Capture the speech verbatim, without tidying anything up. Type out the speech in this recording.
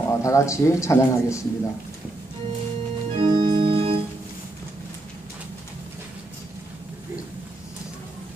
다 같이 찬양하겠습니다.